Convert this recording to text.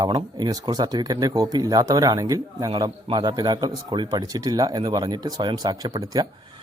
ഇനി school സർട്ടിഫിക്കറ്റിന്റെ copy ഇല്ലാത്തവരാണെങ്കിൽ ഞങ്ങളുടെ മാതാപിതാക്കൾ സ്കൂളിൽ പഠിച്ചിട്ടില്ല എന്ന് പറഞ്ഞിട്ട് സ്വയം സാക്ഷ്യപ്പെടുത്തിയ